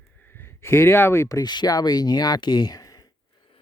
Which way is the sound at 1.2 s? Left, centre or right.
Left.